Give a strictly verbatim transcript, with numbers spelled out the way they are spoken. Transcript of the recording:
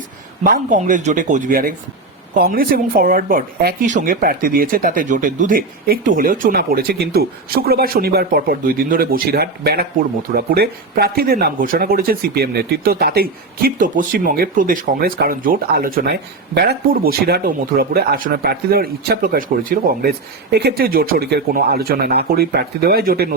বাম কংগ্রেস জোটে কোচবিহারে কংগ্রেস এবং ফরওয়ার্ড ব্লক একই সঙ্গে প্রার্থী দিয়েছে, তাতে জোটের দুধে একটু হলেও চোনা পড়েছে। কিন্তু শুক্রবার শনিবার পরপর দুই দিন ধরে বসিরহাট, ব্যারাকপুর, মথুরাপুরে প্রার্থীদের নাম ঘোষণা করেছে সিপিএম নেতৃত্ব। তাতেই ক্ষিপ্ত পশ্চিমবঙ্গের প্রদেশ কংগ্রেস, কারণ জোট আলোচনায় ব্যারাকপুর, বসিরহাট ও মথুরাপুরে আসনে প্রার্থী দেওয়ার ইচ্ছা প্রকাশ করেছিল কংগ্রেস। এক্ষেত্রে জোট শরিকের কোনো আলোচনা না করেই প্রার্থী দেওয়ায় জোটের।